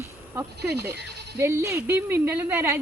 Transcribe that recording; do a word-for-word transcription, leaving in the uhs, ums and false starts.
ഒക്കെ ഉണ്ട്. വലിയ ഇടിയും മിന്നലും വരാൻ.